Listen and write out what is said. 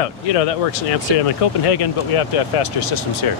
You know, that works in Amsterdam and Copenhagen, but we have to have faster systems here.